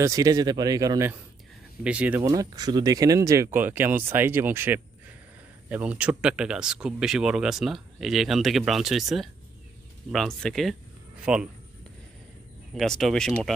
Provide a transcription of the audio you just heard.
ছিঁড়ে যেতে পারে, এই কারণে বেশি দেবো না, শুধু দেখে নেন যে কেমন সাইজ এবং শেপ। এবং ছোট্ট একটা গাছ, খুব বেশি বড় গাছ না। এই যে এখান থেকে ব্রাঞ্চ হয়েছে, ব্রাঞ্চ থেকে ফল। গাছটাও বেশি মোটা।